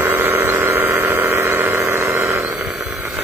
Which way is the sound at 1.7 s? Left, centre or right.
Right.